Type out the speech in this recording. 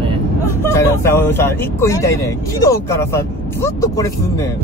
じゃあさ、俺さ、一個言いたいねん。昨日からさ、ずっとこれすんねん。